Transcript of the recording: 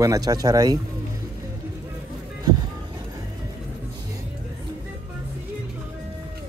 Buena cháchara ahí.